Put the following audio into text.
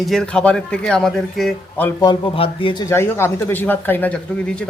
নিজের খাবারের থেকে আমাদেরকে অল্প অল্প ভাত দিয়েছে। যাই হোক, আমি তো বেশি ভাত খাই না, যতটুকু দিয়েছি।